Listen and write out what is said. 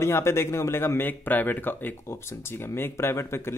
यहाँ पे देखने को मिलेगा मेक प्राइवेट का एक ऑप्शन, ठीक है। मेक प्राइवेट पे क्लिक।